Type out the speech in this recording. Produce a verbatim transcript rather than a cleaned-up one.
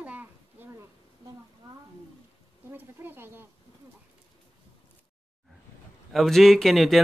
거야, 레몬을. 레몬. 레몬즙을 뿌려줘야 이게 괜찮은 거야. Abuji, can you tell?